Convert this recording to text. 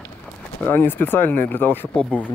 Они специальные для того, чтобы обувь.